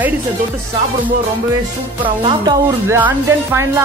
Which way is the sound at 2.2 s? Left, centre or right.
Right.